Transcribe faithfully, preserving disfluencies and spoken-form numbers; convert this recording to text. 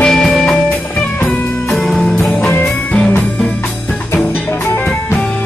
(no speech)